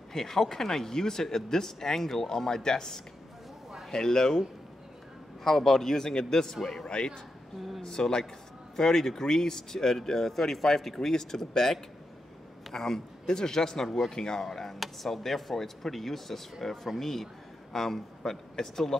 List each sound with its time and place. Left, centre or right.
0.1 s speech: centre
5.4 s speech: centre